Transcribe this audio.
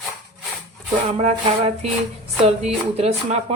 તો આમળા ખાવાથી શરદી, ઉધરસમાં પણ.